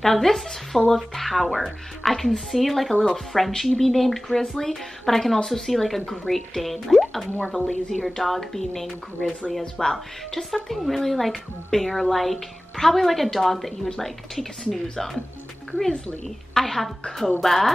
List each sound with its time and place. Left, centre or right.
0.0 s speech: centre
2.9 s speech: centre
3.3 s speech: centre
16.5 s speech: centre